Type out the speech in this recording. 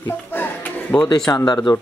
बहुत ही शानदार जोटी।